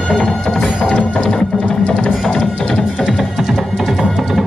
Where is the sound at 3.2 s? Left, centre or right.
Centre.